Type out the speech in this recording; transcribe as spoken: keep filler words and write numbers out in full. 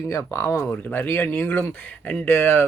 பாவம் அவருக்கு நிறைய நீங்களும் அண்டு.